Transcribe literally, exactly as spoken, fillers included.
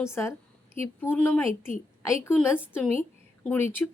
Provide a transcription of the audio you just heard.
नुसार ही पूर्ण माहिती ऐकूनच तुम्ही गुढीची.